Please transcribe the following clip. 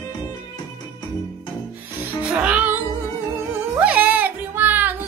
Oh, everyone.